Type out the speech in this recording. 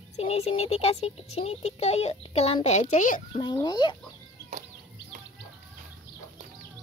Sini, sini Tika, sini Tika, yuk ke lantai aja yuk, mainnya yuk.